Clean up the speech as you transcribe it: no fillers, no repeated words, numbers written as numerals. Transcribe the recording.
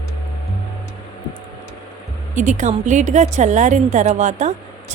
ఇది కంప్లీట్గా చల్లారిన తర్వాత.